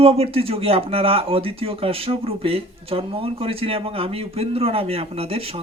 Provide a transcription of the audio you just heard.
পূর্ববর্তী যুগে আপনারা অদ্বিতীয় কাশ্যপ রূপে জন্মগ্রহণ করেছিলেন এবং আমি উপেন্দ্র নামে আপনাদের।